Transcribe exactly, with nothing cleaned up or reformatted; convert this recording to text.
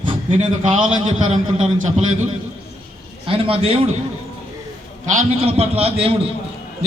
నేనేదో కావాలని చెప్పారు అనుకుంటారని చెప్పలేదు. ఆయన మా దేవుడు, కార్మికుల పట్ల దేవుడు.